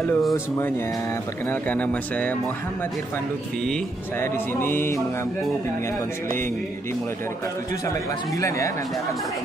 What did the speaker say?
Halo semuanya, perkenalkan nama saya Muhammad Irfan Lutfi. Saya di sini mengampu bimbingan konseling. Jadi mulai dari kelas 7 sampai kelas 9 ya, nanti akan bertemu.